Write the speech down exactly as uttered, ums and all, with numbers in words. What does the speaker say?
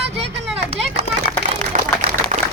Jai Kannada, Jai Karnataka, Jai Hind.